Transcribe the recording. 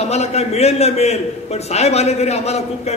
आम्हाला काय मिळेल ना मिळेल, पण साहेब आले तरी आम्हाला खूप काय.